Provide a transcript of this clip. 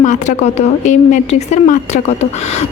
মাত্রা কত, এই ম্যাট্রিক্সের মাত্রা কত।